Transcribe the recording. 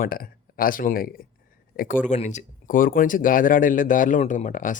ఆశ్రమంకి. కోరుకొండ నుంచి గాదరాడ వెళ్ళే దారిలో ఉంటుందన్నమాట.